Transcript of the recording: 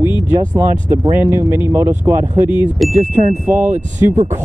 We just launched the brand new Mini Motosquad hoodies. It just turned fall. It's super